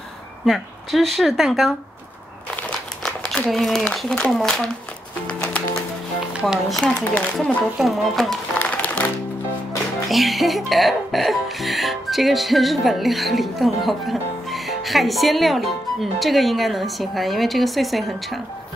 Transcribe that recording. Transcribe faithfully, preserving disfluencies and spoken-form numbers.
那芝士蛋糕，这个因为也是个逗猫棒，哇，一下子有这么多逗猫棒。这个是日本料理逗猫棒，海鲜料理，嗯，这个应该能喜欢，因为这个穗穗很长。